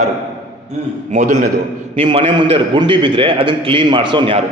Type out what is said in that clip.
ಯಾರು? ಮೊದಲನೇದು, ನಿಮ್ಮ ಮನೆ ಮುಂದೆ ಗುಂಡಿ ಬಿದ್ದರೆ ಅದನ್ನು ಕ್ಲೀನ್ ಮಾಡ್ಸೋನು ಯಾರು?